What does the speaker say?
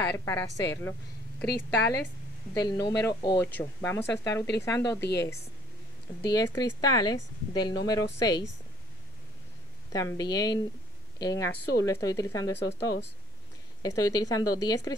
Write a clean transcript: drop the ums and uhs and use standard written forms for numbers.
Para hacerlo, cristales del número 8. Vamos a estar utilizando 10. 10 cristales del número 6. También en azul estoy utilizando esos dos. Estoy utilizando 10 cristales.